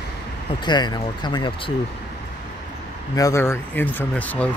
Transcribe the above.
Okay, now we're coming up to another infamous